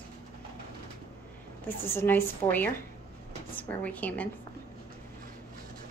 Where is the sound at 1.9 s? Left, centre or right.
Centre.